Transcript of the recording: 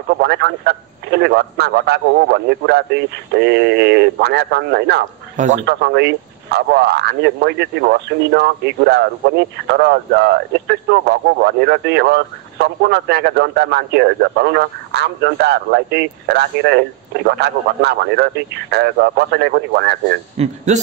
भनाइअनुसार त्यसले घटना घटाएको हो भन्ने कुरा चाहिँ भनेका छन् होइन स्पष्टसँगै। अब मैले चाहिँ सुनिनँ केही कुराहरू पनि, तर यस्तो यस्तो भएको भनेर चाहिँ अब सम्पूर्ण त्यहाँका जनता मान्छे भनौँ न आम जनताहरूलाई चाहिँ राखेर घटाएको घटना भनेर चाहिँ कसैलाई पनि भनेको छैन।